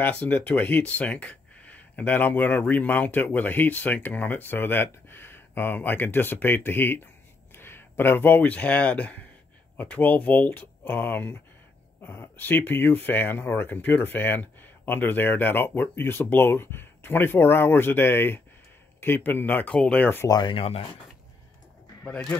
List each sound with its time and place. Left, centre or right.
0.0 s speech: left
20.2 s speech: left